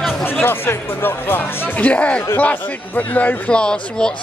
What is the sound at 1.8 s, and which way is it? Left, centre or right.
Speech, left.